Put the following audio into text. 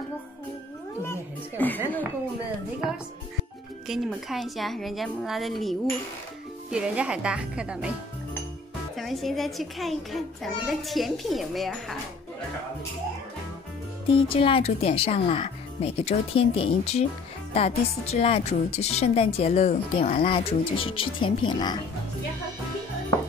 Ja, han skal jo have noget god mad, ikke også? 给你们看一下人家木拉的礼物，比人家还大，看到没？咱们现在去看一看咱们的甜品有没有好。第一支蜡烛点上啦，每个周天点一支，到第四支蜡烛就是圣诞节喽。点完蜡烛就是吃甜品啦。